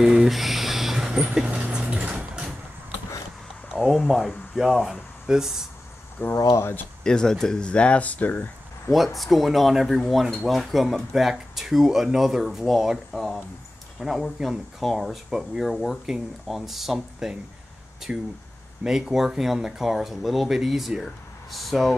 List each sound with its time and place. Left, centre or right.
0.0 s a sound: centre
3.7 s speech: centre
6.2 s speech: left
7.0 s speech: centre; by 8.5 s left
8.9 s speech: centre
18.1 s speech: centre